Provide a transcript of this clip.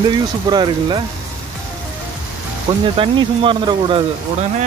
இந்த வியூ சூப்பராக இருக்குல்ல. கொஞ்சம் தண்ணி சும்மா இருந்துடக்கூடாது, உடனே.